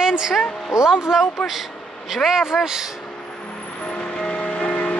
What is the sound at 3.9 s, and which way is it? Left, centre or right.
Vehicle, left.